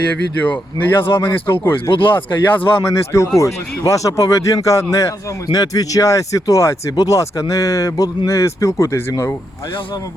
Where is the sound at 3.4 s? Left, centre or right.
Left.